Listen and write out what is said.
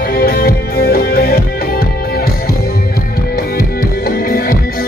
(no speech)